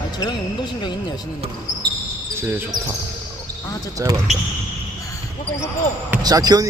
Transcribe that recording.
아니, 저 형이 운동신경 있네요, 신은 형이. 쟤 좋다. 아, 진짜. 짧았다. 속공 속공. 샤키언니.